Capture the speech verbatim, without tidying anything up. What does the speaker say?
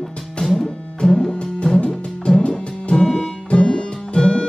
(no speech)